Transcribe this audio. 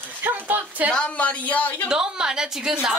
형법 제. 난 말이야. 형. 넌 말이야 지금 나.